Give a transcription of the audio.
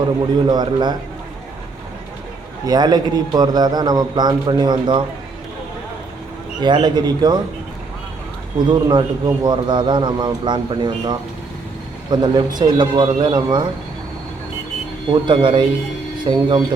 ஒரு முடிவில் வரல. ஏலகிரி போகிறதா தான் நம்ம பிளான் பண்ணி வந்தோம். ஏலகிரிக்கும் புதூர் நாட்டுக்கும் போகிறதா தான் நம்ம பிளான் பண்ணி வந்தோம். இப்போ இந்த லெஃப்ட் சைடில் போகிறது நம்ம ஊத்தங்கரை, செங்கம்.